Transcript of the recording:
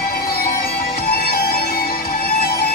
(no speech)